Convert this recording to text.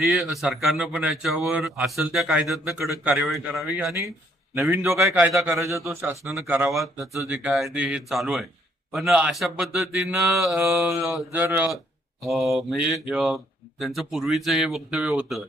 सरकारनं पण याच्यावर असेल त्या कायद्यातनं कडक कार्यवाही करावी आणि नवीन जो काही कायदा करायचा तो शासनानं करावा. त्याचं जे काय आहे ते हे चालू आहे. पण अशा पद्धतीनं जर म्हणजे त्यांचं पूर्वीचं हे वक्तव्य होतं.